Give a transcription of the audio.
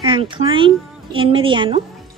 Anne Klein en mediano.